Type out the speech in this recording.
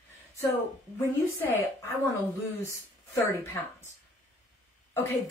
So when you say, I want to lose 30 pounds, okay,